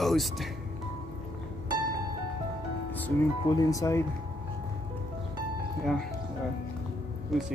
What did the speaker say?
Closed. Swimming pool inside. Yeah, we'll see.